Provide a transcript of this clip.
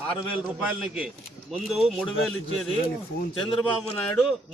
6,000 రూపాయలకి ముందు 3,000 ఇచ్చేది చంద్రబాబు నాయుడు.